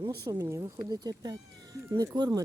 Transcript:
Ну що мені, виходить опять не кормить.